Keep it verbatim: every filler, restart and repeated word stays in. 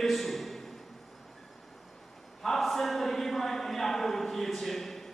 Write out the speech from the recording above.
લઈશું. Half cell તરીકે પણ એને આપણે ઓળખીએ છીએ.